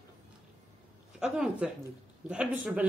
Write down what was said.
مش قادرة انسحبي، ما بحبش البنات.